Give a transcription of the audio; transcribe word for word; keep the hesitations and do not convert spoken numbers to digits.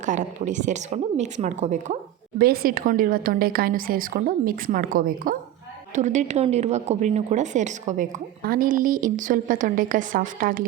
ಖಾರದ ಪುಡಿ ಸೇರಿಸ್ಕೊಂಡು ಮಿಕ್ಸ್ ಮಾಡ್ಕೋಬೇಕು. ಬೇಯಿಸಿಟ್ಕೊಂಡಿರುವ ತೊಂಡೆಕಾಯಿನೂ ಸೇರಿಸ್ಕೊಂಡು ಮಿಕ್ಸ್ ಮಾಡ್ಕೋಬೇಕು. ತುರಿದಿಟ್ಕೊಂಡಿರುವ ಕೊಬ್ಬರಿನೂ ಕೂಡ ಸೇರಿಸ್ಕೋಬೇಕು. ನಾನಿಲ್ಲಿ ಇನ್ನು ಸ್ವಲ್ಪ ತೊಂಡೆಕಾಯಿ ಸಾಫ್ಟ್ ಆಗಲಿ.